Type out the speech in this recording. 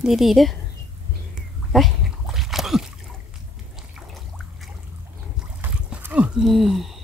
ดีๆ เด้อ ไป